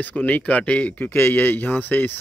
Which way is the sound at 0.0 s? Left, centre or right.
Left.